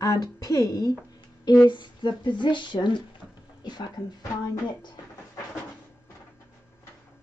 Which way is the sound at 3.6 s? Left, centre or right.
Left.